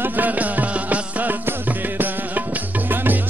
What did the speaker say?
نداره از سر تا چهره.